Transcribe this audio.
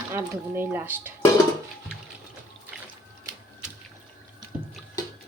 আর ধোবো না, এই লাস্ট।